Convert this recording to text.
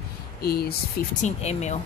is 15 ml.